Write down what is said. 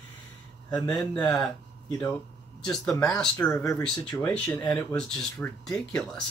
And then, you know, just the master of every situation. And it was just ridiculous.